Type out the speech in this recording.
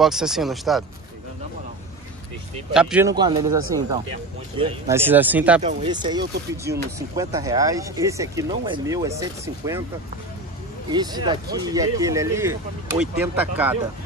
Box assim no estado? Tá pedindo quanto eles assim, então? Mas esses assim tá... Então, esse aí eu tô pedindo R$ 50. Esse aqui não é meu, é 150. Esse daqui e aquele ali, 80 cada.